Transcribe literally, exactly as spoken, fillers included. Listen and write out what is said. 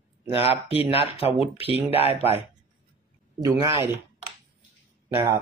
นะครับพี่ณัฐวุฒิพิงค์ได้ไป ดูง่ายดิ นะครับ